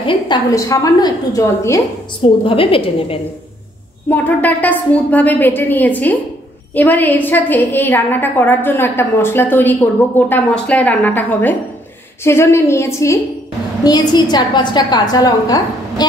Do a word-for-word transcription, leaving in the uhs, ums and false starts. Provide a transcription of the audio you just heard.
তাহলে সামান্য একটু জল দিয়ে স্মুথভাবে বেটে নেবেন। মটর ডালটা স্মুথভাবে বেটে নিয়েছি। এবারে এর সাথে এই রান্নাটা করার জন্য একটা মশলা তৈরি করব। গোটা মশলায় রান্নাটা হবে, সেজন্য নিয়েছি নিয়েছি চার পাঁচটা কাঁচা লঙ্কা।